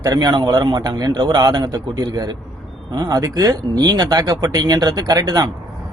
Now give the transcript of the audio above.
திறமையானவங்க வளர மாட்டாங்களேன்ற ஒரு ஆதங்கத்தை கூட்டியிருக்காரு. அதுக்கு நீங்க தாக்கப்பட்டீங்கன்றது கரெக்டு தான்.